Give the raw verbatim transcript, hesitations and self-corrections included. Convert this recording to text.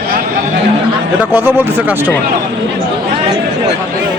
এটা কত বলতেছে কাস্টমার?